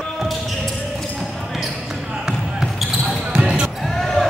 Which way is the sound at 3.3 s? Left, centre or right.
Centre.